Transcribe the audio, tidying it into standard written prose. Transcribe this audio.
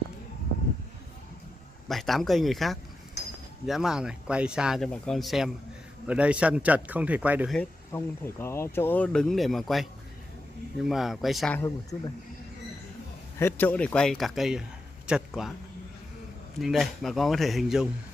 7-8 cây người khác. Dã man này, quay xa cho bà con xem. Ở đây sân chật không thể quay được hết, không thể có chỗ đứng để mà quay. Nhưng mà quay xa hơn một chút đây. Hết chỗ để quay cả cây rồi, chật quá. Nhưng đây bà con có thể hình dung.